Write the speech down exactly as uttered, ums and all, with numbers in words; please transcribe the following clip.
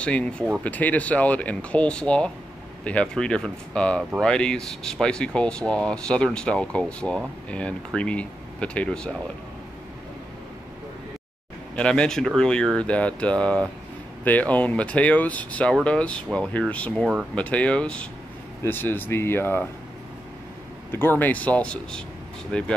For potato salad and coleslaw. They have three different uh, varieties: spicy coleslaw, southern style coleslaw, and creamy potato salad. And I mentioned earlier that uh, they own Mateo's Sourdoughs. Well, here's some more Mateo's. This is the, uh, the gourmet salsas. So they've got